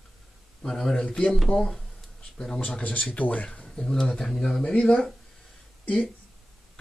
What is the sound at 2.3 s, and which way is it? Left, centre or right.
Speech, centre.